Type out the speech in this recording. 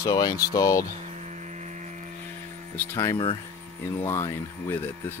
So I installed this timer in line with it. This